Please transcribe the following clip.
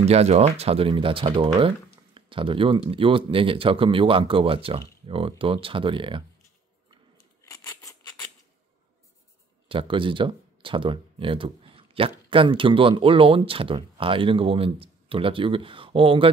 신기하죠? 차돌입니다. 차돌. 차돌. 요 네 개. 자, 그럼 요거 안 꺼봤죠? 요것도 차돌이에요. 자, 꺼지죠? 차돌. 얘도 약간 경도가 올라온 차돌. 아, 이런 거 보면 놀랍죠. 여기, 뭔가.